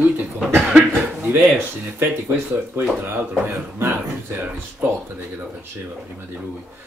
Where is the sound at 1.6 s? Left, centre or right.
Right.